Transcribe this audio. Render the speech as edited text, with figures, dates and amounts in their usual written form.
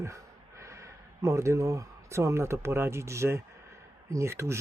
Mordy, no co mam na to poradzić, że niektórzy